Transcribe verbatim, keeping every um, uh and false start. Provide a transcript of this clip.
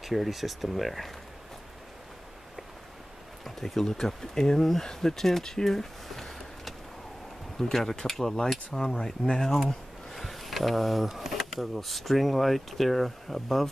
Security system there. Take a look up in the tent here. We've got a couple of lights on right now. Uh, the little string light there above.